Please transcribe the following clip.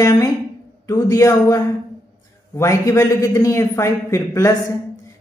हमें 2 दिया हुआ है, y की वैल्यू कितनी है 5, फिर प्लस है।